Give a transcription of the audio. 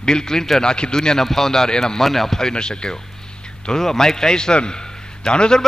Bill Clinton આખી દુનિયાને હફાવનાર એના મનને હફાવી ન શક્યો. તો માઇક ટાયસન જાણો છો?